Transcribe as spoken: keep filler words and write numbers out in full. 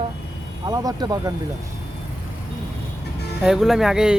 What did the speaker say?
আলাদা একটা বাগান বিলাস। হ্যাঁ, এগুলো আমি আগে।